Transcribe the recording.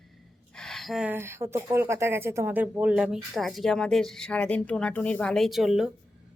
হ্যাঁ, ও তো কলকাতা গেছে তোমাদের বললামই। তো আজকে আমাদের সারাদিন টোনাটুনির ভালোই চললো।